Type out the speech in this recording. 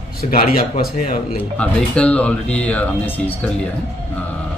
Sir, गाड़ी आपके पास है या नहीं? हाँ, व्हीकल ऑलरेडी हमने सीज कर लिया है।